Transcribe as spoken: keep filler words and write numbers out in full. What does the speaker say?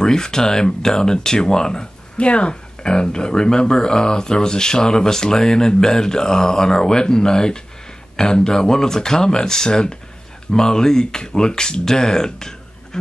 Brief time down in Tijuana. Yeah. And uh, remember, uh, there was a shot of us laying in bed uh, on our wedding night, and uh, one of the comments said, Malik looks dead.